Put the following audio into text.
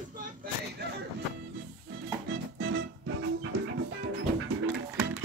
My painter!